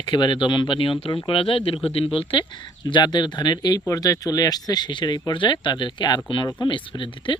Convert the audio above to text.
একেবারে দমন বা নিয়ন্ত্রণ করা যায়। দীর্ঘদিন বলতে যাদের ধানের এই পর্যায়ে চলে আসছে, শেষের এই পর্যায়ে, তাদেরকে আর কোনো রকম স্প্রে দিতে